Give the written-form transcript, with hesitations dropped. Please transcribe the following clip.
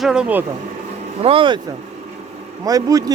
Робота. Нравится? Майбутній.